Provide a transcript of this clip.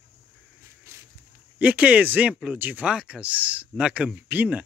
E que exemplo de vacas na campina?